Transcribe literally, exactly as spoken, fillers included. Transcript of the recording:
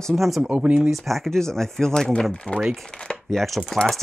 Sometimes I'm opening these packages and I feel like I'm gonna break the actual plastic.